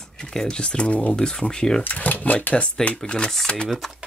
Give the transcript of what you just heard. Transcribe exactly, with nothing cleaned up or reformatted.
Okay, I just remove all this from here. My test tape, I'm gonna save it.